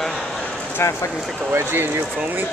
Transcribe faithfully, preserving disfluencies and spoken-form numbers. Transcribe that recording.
Trying to fucking kick a wedgie and you fool me?